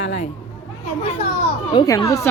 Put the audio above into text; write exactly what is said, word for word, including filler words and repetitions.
อะไร แข่งฟุตซอล โอ้แข่งฟุตซอล.